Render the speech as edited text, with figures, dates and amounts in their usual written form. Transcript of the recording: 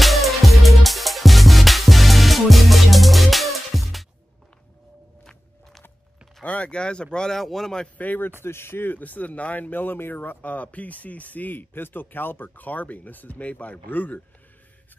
All right, guys, I brought out one of my favorites to shoot. This is a 9mm PCC, pistol caliber carbine. This is made by Ruger. It's